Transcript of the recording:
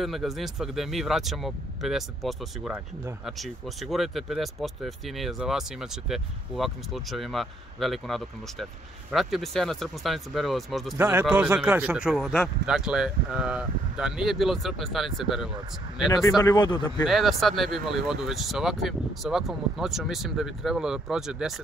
Gazdinstva gde mi vraćamo 50% osiguranja. Da. Znači, osigurajte 50% jeftinije za vas, imat ćete u ovakvim slučajevima veliku nadoknadu štete. Vratio bi se ja na crpnu stanicu Berilovac, možda ste Da, eto, za kraj sam čuo, da. Dakle, da nije bilo crpne stanice Berilovac. Ne bi imali vodu da piju. Ne da sad ne bi imali vodu, već sa ovakvom mutnoćom mislim da bi trebalo da prođe 10